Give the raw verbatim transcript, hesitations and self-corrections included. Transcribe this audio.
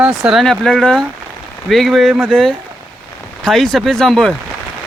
सरांनी आपल्याकडं वेगवेगळेमध्ये थाई सफेद जांभळ.